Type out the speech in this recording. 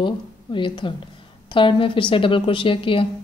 और ये थर्ड में फिर से डबल क्रोशिया किया।